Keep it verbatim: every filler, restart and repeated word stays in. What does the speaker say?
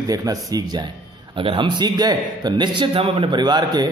देखना सीख जाएं। अगर हम सीख गए तो निश्चित हम अपने परिवार के।